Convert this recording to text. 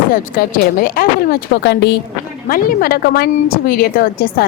Subscribe చేయడం అనేది అసలు మర్చిపోకండి. మళ్ళీ మరొక మంచి వీడియోతో వచ్చేస్తాను.